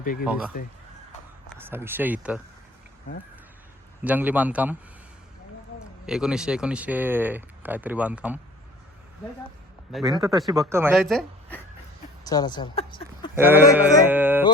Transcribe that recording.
हो का? असा विषय इथं. जंगली बांधकाम, 1900 काहीतरी बांधकाम. भिंत तशी भक्कम आहे. जायचंय. चला चला.